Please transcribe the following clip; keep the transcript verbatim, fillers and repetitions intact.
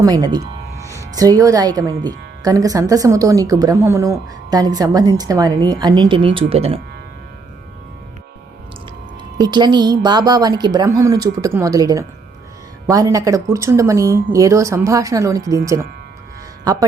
మైనది, శ్రేయోదాయకమైనది. కనుక సంతసముతో నీకు బ్రహ్మమును, దానికి సంబంధించిన వారిని అన్నింటినీ చూపెదను. ఇట్లని బాబా వానికి బ్రహ్మమును చూపుటకు మొదలెడెను. వానిని అక్కడ కూర్చుండమని ఏదో సంభాషణలోనికి దించెను. అప్పటి.